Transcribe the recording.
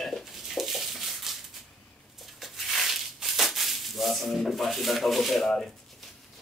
Doação aí do Partido da Causa Operária.